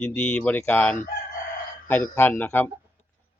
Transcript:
ยินดีบริการ ให้ทุกท่านนะครับ